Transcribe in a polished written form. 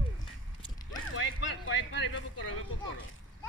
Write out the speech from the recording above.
কয়েকবার কয়েকবার এভাবে করো, এভাবে করো।